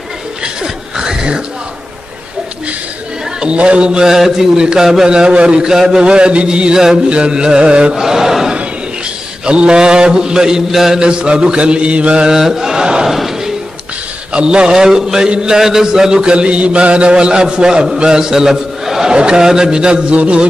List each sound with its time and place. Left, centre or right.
0.4 s chuckle: centre
3.3 s a man's voice: right
4.8 s a man's voice: centre
5.1 s a man's voice: right
5.7 s a man's voice: centre
7.9 s chant: centre
9.4 s a man's voice: right; by 11.0 s centre
11.0 s a man's voice: right
12.3 s chant: centre
13.1 s a sound: centre
14.3 s a man's voice: right
15.6 s a man's voice: centre
18.3 s a man's voice: centre; by 20.4 s right